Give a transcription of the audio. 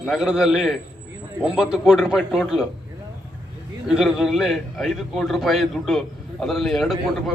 ನಗರದಲ್ಲಿ 9 ಕೋಟಿ ರೂಪಾಯಿ ಟೋಟ್ಲು. ಇದರಲ್ಲಿ 5 ಕೋಟಿ ರೂಪಾಯಿ ದುಡ್ಡು, ಅದರಲ್ಲಿ 2 ಕೋಟಿ ರೂಪಾಯಿ.